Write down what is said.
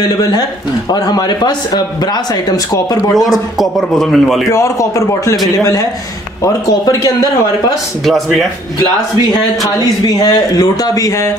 Available है। और हमारे पास brass items, copper bottle, pure copper बोतल मिलने वाली है, pure copper bottle available है। और कॉपर के अंदर हमारे पास ग्लास भी है, ग्लास भी है, थालीज भी है, लोटा भी है।